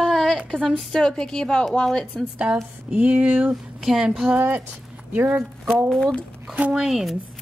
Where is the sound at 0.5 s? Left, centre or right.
Centre.